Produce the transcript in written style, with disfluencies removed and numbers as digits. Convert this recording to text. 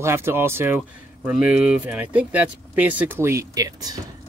We'll have to also remove, and I think that's basically it.